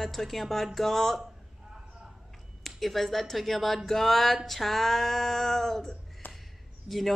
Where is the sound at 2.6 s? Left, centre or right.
Centre.